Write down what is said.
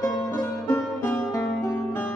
(no speech)